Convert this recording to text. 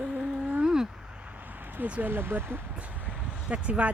ง ยายสวยละเบิด จักสิว่า